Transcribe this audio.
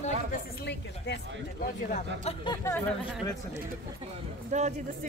Dođi da se slikaš, despite, dođi rado. Predsednika. Dođi da se